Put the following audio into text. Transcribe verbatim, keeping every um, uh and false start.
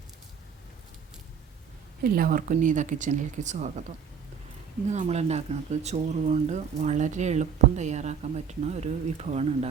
എല്ലാവർക്കും നീത കിച്ചണിലേക്ക് സ്വാഗതം. ഇന്ന് നമ്മളുണ്ടാക്കുന്നത് ചോറ് കൊണ്ട് വളരെ എളുപ്പം തയ്യാറാക്കാൻ പറ്റുന്ന ഒരു വിഭവമാണ് ഉണ്ടാക്കുന്നത്.